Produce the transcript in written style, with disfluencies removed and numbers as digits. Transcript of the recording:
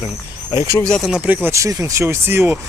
А якщо взяти, наприклад, Шифенг чи ось ці.